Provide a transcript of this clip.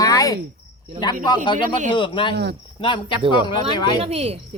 จับกล้องเขาจะมาเถิกนะ น้อยมึงจับกล้องแล้วเนี่ยไว้ พี่